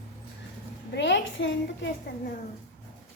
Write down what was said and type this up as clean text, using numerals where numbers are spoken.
Breaks ఎందుకు వేస్తున్నావు?